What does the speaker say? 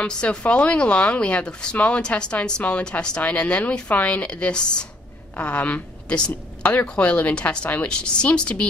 So following along, we have the small intestine, and then we find this other coil of intestine, which seems to be